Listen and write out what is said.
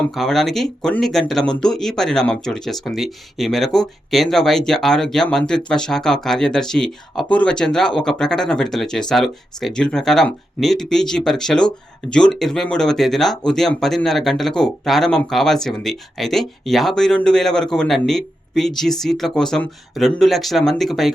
కావడానికి కొన్ని గంటల ముందు ఈ పరిణామం చోటు చేసుకుంది. ఈ మేరకు కేంద్ర వైద్య ఆరోగ్య మంత్రిత్వ శాఖ కార్యదర్శి అపూర్వచంద్ర ఒక ప్రకటన విడుదల చేశారు. స్కెడ్యూల్ ప్రకారం నీట్ పీజీ పరీక్షలు జూన్ 23వ తేదీన ఉదయం 10:30 గంటలకు ప్రారంభం కావాల్సి ఉంది. అయితే 52,000 వరకు ఉన్న నీట్ పీజీ సీట్ల కోసం 2 లక్షల మందికి పైగా.